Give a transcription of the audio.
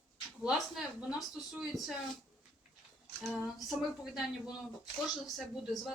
Власне, вона стосується саме оповідання, воно, скоріше за все, буде звати.